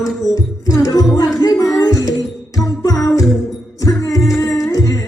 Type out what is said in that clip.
ฝากความหวังด้วยนะ ต้องเฝ้าชะแง